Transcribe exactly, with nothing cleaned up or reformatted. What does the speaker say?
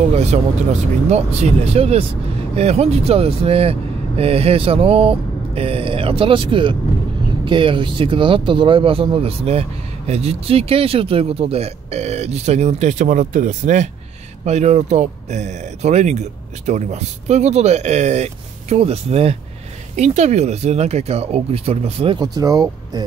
会社おもてなし便の椎根翔です。えー、本日はですね、えー、弊社の、えー、新しく契約してくださったドライバーさんのですね、えー、実地研修ということで、えー、実際に運転してもらってですね、まあ、いろいろと、えー、トレーニングしております。ということで、えー、今日ですね、インタビューをですね、何回かお送りしておりますので、こちらを、えー